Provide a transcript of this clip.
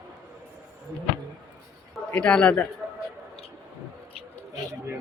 এটা আলাদা।